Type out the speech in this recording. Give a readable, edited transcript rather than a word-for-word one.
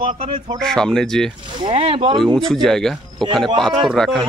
সামনে যে ওই উঁচু জায়গা, ওখানে পাথর রাখা।